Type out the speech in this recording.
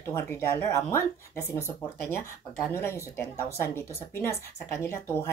$200 a month na sinusuporta niya. Magkano lang yun? So 10,000 dito sa Pinas. Sa kanila, 200.